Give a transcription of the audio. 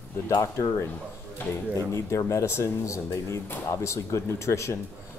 the doctor, and they need their medicines, and they need, obviously, good nutrition.